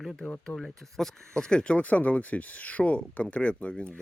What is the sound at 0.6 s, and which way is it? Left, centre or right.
Speech, centre.